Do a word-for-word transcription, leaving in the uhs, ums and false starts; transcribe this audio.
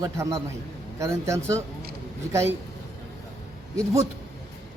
ठरणार नाही, कारण त्यांचं जी काही इदभूत.